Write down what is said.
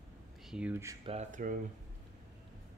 Huge bathroom.